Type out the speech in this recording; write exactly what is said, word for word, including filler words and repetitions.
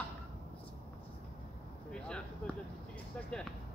아웃도 이제 지치기 시작해.